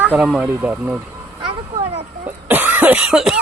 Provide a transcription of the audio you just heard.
ಥರ ಮಾಡಿದ್ದಾರೆ ನೋಡಿ. ಅದು ಕೊಡತ್ತೆ.